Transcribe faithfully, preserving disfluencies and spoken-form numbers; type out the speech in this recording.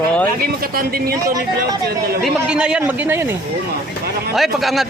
Lagi magkatandem yung Tony Vlog silang dalawa. Di magina yan, magina yan eh. Oo nga. Parang Ay, pag angat.